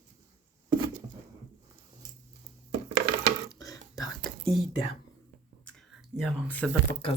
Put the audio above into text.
Так, і йдемо. Я вам себе показала.